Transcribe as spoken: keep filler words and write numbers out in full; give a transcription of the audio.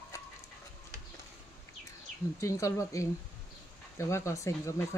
ขนมจีนก็ลวกเอง แต่ว่าก็เส้นก็ไม่ค่อย